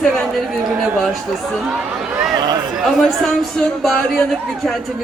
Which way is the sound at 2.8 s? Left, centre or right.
Centre.